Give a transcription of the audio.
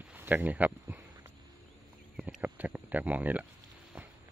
จากนี้ครับ นี่ครับ จากหม่องนี้ล่ะ